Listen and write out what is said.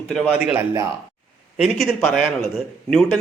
ഉത്തരവാദികളല്ല. എനിക്കിതിൽ പറയാനുള്ളത് ന്യൂട്ടന്റെ